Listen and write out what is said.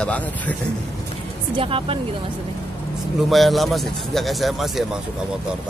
Banget. Sejak kapan gitu maksudnya? Lumayan lama sih, sejak SMA sih emang suka motor.